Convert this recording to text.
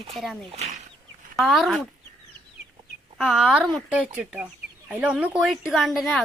തരാന്ന്. 6 മുട്ട വെച്ചിട്ടോ. അതിലൊന്ന് കോഴി ഇട്ട് കണ്ടനെ.